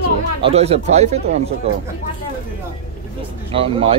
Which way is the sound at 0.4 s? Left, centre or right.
Right.